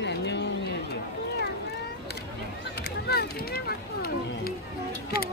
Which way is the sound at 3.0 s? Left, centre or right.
Left.